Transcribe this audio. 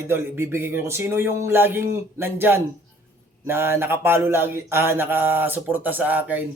Idol, ibibigay ko kung sino yung laging nandyan na nakapalo lagi, nakasuporta sa akin.